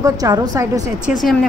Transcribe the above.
चारों साइडों से अच्छे से हमने।